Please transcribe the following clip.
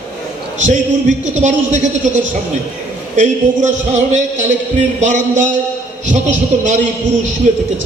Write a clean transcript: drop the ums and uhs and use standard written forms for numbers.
সেই দুর্ভিক্ষ তো মানুষ দেখেছে চোখের সামনে। এই বগুড়া শহরে কালেক্টরের বারান্দায় শত শত নারী পুরুষ শুয়ে থেকেছে।